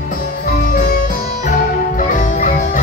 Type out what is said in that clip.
(no speech)